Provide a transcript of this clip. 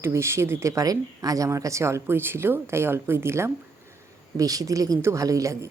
একটু বেশিও দিতে পারেন, আজ আমার কাছে অল্পই ছিল তাই অল্পই দিলাম। বেশি দিলে কিন্তু ভালোই লাগে।